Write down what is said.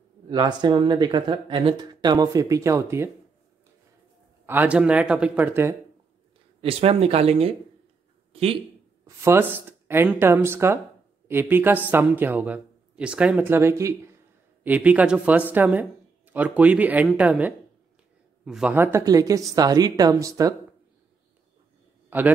Last time हमने देखा था nth term of AP क्या होती है। आज हम नया टॉपिक पढ़ते हैं। इसमें हम निकालेंगे कि first N terms का एपी का सम क्या होगा। इसका ये मतलब है कि एपी का जो फर्स्ट टर्म है और कोई भी एन टर्म है वहां तक लेके सारी टर्म्स तक अगर।